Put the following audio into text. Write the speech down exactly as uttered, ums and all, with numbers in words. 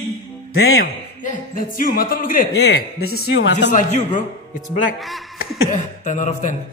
Damn. Yeah, that's you, Matem, look at it. Yeah, this is you, Matem. Just like you, bro. It's black. Yeah, ten out of ten.